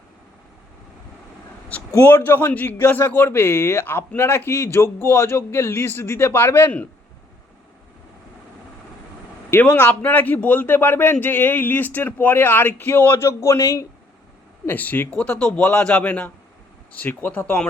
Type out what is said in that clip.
Court যখন জিজ্ঞাসা করবে আপনারা কি যোগ্য অযোগ্যের লিস্ট দিতে পারবেন, এবং আপনারা কি বলতে পারবেন যে এই লিস্টের পরে আর কেউ অযোগ্য নেই? না, সে কথা তো বলা যাবে না, সে কথা তো আমরা।